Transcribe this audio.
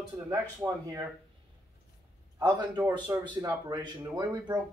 To the next one here, Avandor servicing operation. The way we broke